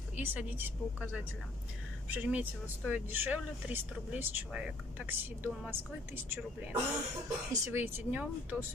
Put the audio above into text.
И садитесь по указателям. В Шереметьево стоит дешевле, 300 рублей с человека. Такси до Москвы 1000 рублей. Но если вы едете днем, то с